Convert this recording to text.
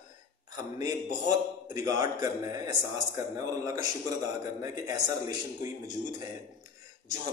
हमने बहुत रिगार्ड करना है, एहसास करना है और अल्लाह का शुक्र अदा करना है कि ऐसा रिलेशन कोई मौजूद है जो।